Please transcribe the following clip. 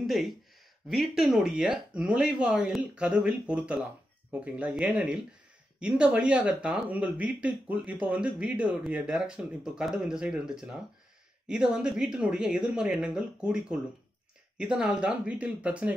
இதை வீட்டினுடைய நுழைவாயில் கதவில் பொருத்தலாம். ஓகேங்களா? ஏனெனில் இந்த வழியாகத்தான் உங்கள் வீட்டுக்குள் இப்போ வந்து வீடுடைய டைரக்ஷன், இப்போ கதவு இந்த சைடு இருந்துச்சுன்னா இதை வந்து வீட்டினுடைய எதிர்மறை எண்ணங்கள் கூடிக்கொள்ளும். இதனால் தான் வீட்டில் பிரச்சனை.